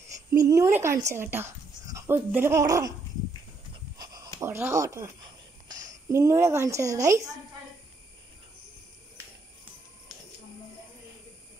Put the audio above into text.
മിന്നൂനെ കാണിച്ച കേട്ടോ. അപ്പോൾ ഇതിന് ഓടണം ഓടണം ഓടണം. മിന്നൂനെ കാണിച്ചത് ഗൈസ്.